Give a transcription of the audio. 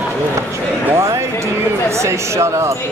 Why do you say shut up?